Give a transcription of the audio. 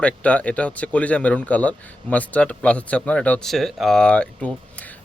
একটা, এটা হচ্ছে কলিজা maroon colour, mustard plus হচ্ছে আপনার এটা হচ্ছে একটু।